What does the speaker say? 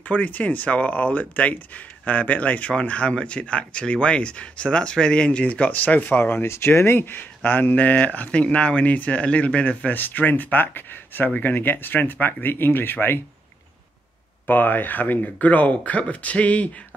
Put it in, so I'll update a bit later on how much it actually weighs. So that's where the engine's got so far on its journey, and I think now we need a little bit of strength back, so we're going to get strength back the English way by having a good old cup of tea.